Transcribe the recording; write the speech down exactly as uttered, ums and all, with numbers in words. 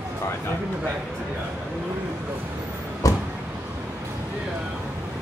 All right, no.